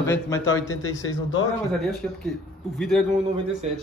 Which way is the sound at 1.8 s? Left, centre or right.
Centre.